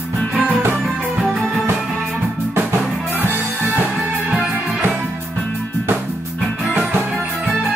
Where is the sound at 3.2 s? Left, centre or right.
Right.